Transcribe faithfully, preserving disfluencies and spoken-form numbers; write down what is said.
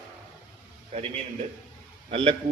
കരിമീനുണ്ട്. നല്ല.